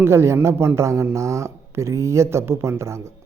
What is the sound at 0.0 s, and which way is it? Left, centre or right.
Speech, right.